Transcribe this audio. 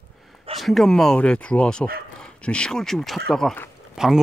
생겹마을에 들어와서 지금 시골집을 찾다가 방금.